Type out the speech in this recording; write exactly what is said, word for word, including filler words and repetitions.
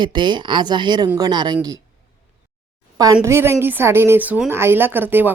घेते. आज आहे रंग नारंगी. पांढरी रंगी साडी नेसून आईला करते.